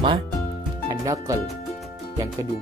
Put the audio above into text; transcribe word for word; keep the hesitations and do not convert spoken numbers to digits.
An-naql. Yang kedua.